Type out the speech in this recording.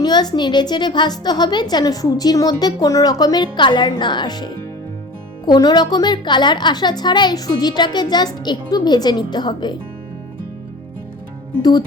Continuous নেড়ে চেড়ে ভাজতে হবে যেন সুজির মধ্যে কোনো রকমের কালার না আসে। কোনো রকমের কালার আসা ছাড়াই সুজিটাকে জাস্ট একটু ভেজে নিতে হবে। দু